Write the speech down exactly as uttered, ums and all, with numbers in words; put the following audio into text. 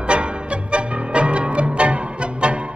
(no speech)